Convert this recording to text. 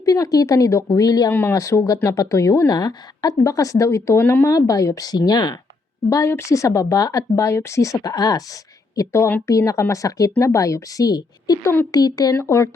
Pinakita ni Doc Willie ang mga sugat na patuyo na at bakas daw ito ng mga biopsy niya. Biopsy sa baba at biopsy sa taas. Ito ang pinakamasakit na biopsy. Itong T10 or